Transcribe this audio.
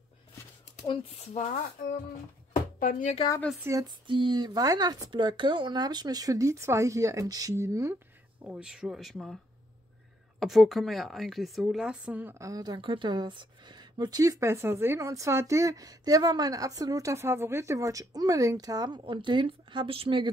Und zwar, bei mir gab es jetzt die Weihnachtsblöcke und da habe ich mich für die zwei hier entschieden. Oh, ich schwöre euch mal. Obwohl, können wir ja eigentlich so lassen. Dann könnt ihr das Motiv besser sehen. Und zwar der war mein absoluter Favorit, den wollte ich unbedingt haben. Und den habe ich mir